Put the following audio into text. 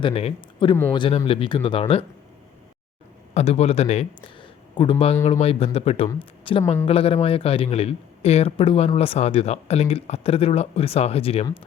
തന്നെ ഒരു മോചനം ലഭിക്കുന്നതാണ്. അതുപോലെ തന്നെ കുടുംബാംഗങ്ങളുമായി ബന്ധപ്പെട്ടും ചില മംഗളകരമായ കാര്യങ്ങളിൽ ഏർപ്പെടുവാനുള്ള സാധ്യത അല്ലെങ്കിൽ അത്തരത്തിലുള്ള ഒരു സാഹചര്യം.